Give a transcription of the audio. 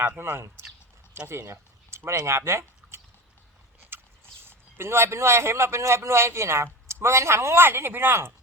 บให้มัน จังซี่เนี่ยไม่ได้หยาบเด้ เป็นหน่วยเป็นหน่วยเห็นมาเป็นหน่วยเป็นหน่วยจังซี่นะบ่แม่นหำงวดเด้นี่พี่น้อง